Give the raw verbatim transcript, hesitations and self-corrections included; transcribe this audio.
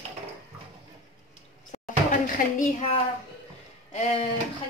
صافي غنخليها آه.